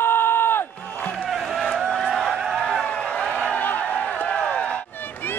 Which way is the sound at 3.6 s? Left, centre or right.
Left.